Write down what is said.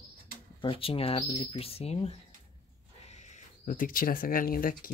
A portinha abre ali por cima. Vou ter que tirar essa galinha daqui.